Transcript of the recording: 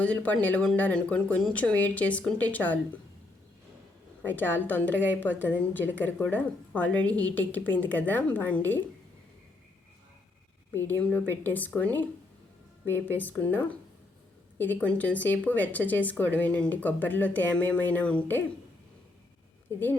రోజుల పాటు నిలవ ఉండాలనుకోండి, కొంచెం వేడి చేసుకుంటే చాలు, అది చాలా తొందరగా అయిపోతుందండి. జీలకర్ర కూడా ఆల్రెడీ హీట్ ఎక్కిపోయింది కదా బాండి, మీడియంలో పెట్టేసుకొని వేపేసుకుందాం. ఇది కొంచెం సేపు వెచ్చ చేసుకోవడమేనండి. కొబ్బరిలో తేమ ఏమైనా ఉంటే ఇది.